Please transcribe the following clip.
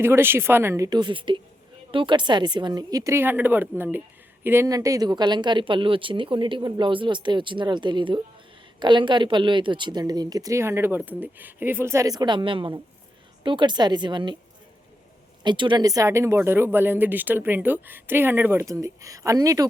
ఇది కూడా షిఫాన్ అండి, 250. 2 కట్ శారీస్ ఇవన్నీ. ఈ 300 పడుతుందండి. ఇదేంటంటే ఇది కలంకారీ పళ్ళు వచ్చింది. కొన్నిటికి మన బ్లౌజులు వస్తాయి, వచ్చిందో రాదో తెలియదు. కలంకారీ పళ్ళు అయితే వచ్చిందండి దీనికి. 300 పడుతుంది. ఇవి ఫుల్ శారీస్ కూడా అమ్మాం మనం. 2 కట్ శారీస్ ఇవన్నీ. ఇది చూడండి, సాటిన్ బార్డరు భలే ఉంది, డిజిటల్ ప్రింట్, 300 పడుతుంది. అన్ని 2.